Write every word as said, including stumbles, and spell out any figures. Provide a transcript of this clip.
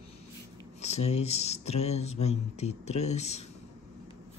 seis, tres, veintitrés.